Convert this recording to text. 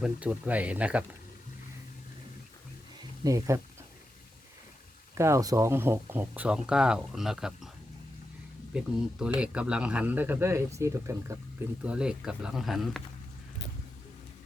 พิ่นจุดไว้นะครับ นี่ครับ 926629นะครับ เป็นตัวเลขกับหลังหันนะครับเด้อ FC ทุกท่านครับ เป็นตัวเลขกับหลังหัน